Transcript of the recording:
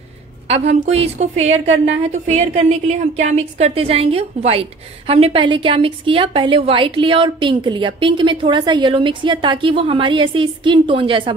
अब हमको इसको फेयर करना है, तो फेयर करने के लिए हम क्या मिक्स करते जाएंगे, व्हाइट। हमने पहले क्या मिक्स किया, पहले व्हाइट लिया और पिंक लिया। पिंक में थोड़ा सा येलो मिक्स किया ताकि वो हमारी ऐसे स्किन टोन जैसा।